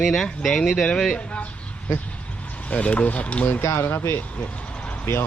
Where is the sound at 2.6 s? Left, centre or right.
Left.